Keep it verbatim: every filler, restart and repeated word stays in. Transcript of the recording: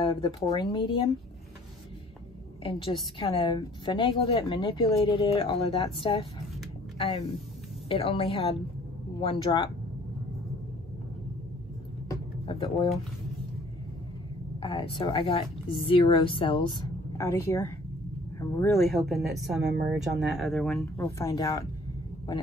Of the pouring medium and just kind of finagled it, manipulated it, all of that stuff. Um, it only had one drop of the oil. Uh, so I got zero cells out of here. I'm really hoping that some emerge on that other one. We'll find out when it